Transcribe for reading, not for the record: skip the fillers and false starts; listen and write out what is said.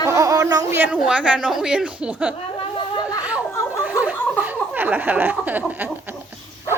โอ้โอ้น้องเวียนหัวค่ะ น้องเวียนหัว อะไรอะไร